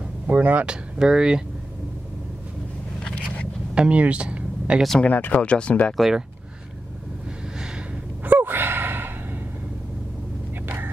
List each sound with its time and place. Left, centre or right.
0.3 s speech: right
0.7 s speech: centre
3.0 s vehicle: centre
3.7 s speech: centre
5.0 s speech: left
5.9 s speech: centre
8.2 s gasp: right